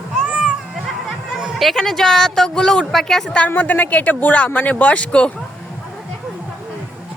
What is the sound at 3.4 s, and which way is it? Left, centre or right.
Speech, left.